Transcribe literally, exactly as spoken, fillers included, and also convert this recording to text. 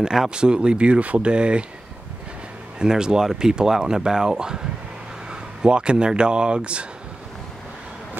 An absolutely beautiful day, and there's a lot of people out and about walking their dogs.